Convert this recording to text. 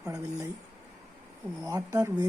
படவில்லை. வாட்டர்.